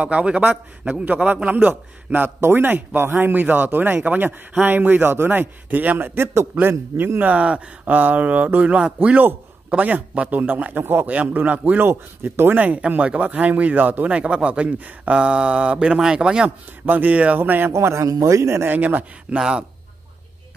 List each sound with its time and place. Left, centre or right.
0.0 s a man's voice: right
1.0 s a man's voice: right
6.6 s speech: right
7.2 s a man's voice: right
7.8 s a man's voice: right
10.4 s speech: right
11.3 s a man's voice: right
11.8 s speech: right
12.5 s a man's voice: right
12.9 s a man's voice: right
16.8 s a man's voice: right
17.4 s speech: right
18.7 s a man's voice: right
19.3 s a man's voice: right